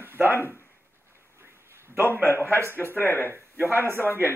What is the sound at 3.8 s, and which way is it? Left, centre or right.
Speech, right.